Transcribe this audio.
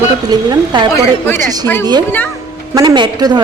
Photo তুলে নিলাম, তারপরে উঠছি সিঁড়ি দিয়ে, মানে মেট্রো।